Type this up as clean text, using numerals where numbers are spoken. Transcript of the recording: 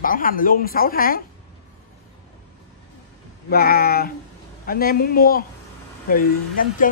Bảo hành luôn 6 tháng. Và anh em muốn mua thì nhanh chân.